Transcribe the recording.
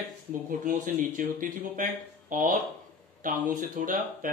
वो घुटनों से नीचे होती थी वो पैंट, और टांगों से थोड़ा।